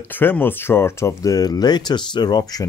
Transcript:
Tremors chart of the latest eruption.